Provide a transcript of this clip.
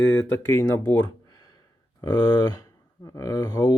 Такий набор.